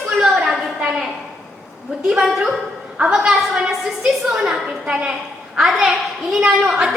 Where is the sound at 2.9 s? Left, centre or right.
Centre.